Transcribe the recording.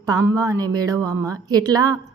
પામવા અને મેળવવામાં એટલા.